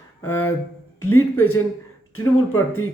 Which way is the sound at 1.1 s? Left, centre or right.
Left.